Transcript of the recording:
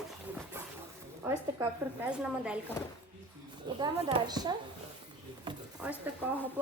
Ось така крутезна моделька. Йдемо далі. Ось такого.